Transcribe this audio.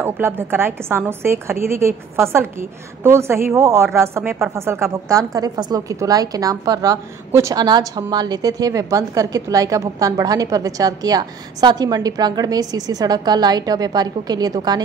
उपलब्ध कराए। किसानों से खरीदी गई फसल की तोल सही हो और समय पर फसल का भुगतान करें। फसलों की तुलाई के नाम पर कुछ अनाज हम मान लेते थे, वे बंद करके तुलाई का भुगतान बढ़ाने पर विचार किया। साथ ही मंडी प्रांगण में सीसी सड़क का लाइट, व्यापारियों के लिए दुकानें।